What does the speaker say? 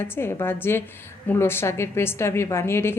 এবার যে মূলোর শাকের পেস্টটা আমি বানিয়ে রেখে।